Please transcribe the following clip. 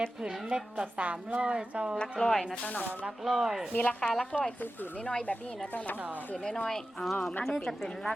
ผืนเล็กก็300เจ้า หลักร้อยนะเจ้าเนาะ หลักร้อย มีราคาหลักร้อยคือผืนน้อยๆแบบนี้นะเจ้าเนาะ เจ้า ผืนน้อยๆอ๋อมัน อันนี้จะเป็นหลัก